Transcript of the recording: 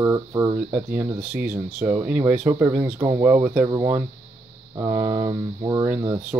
For at the end of the season. So anyways, hope everything's going well with everyone. We're in the sort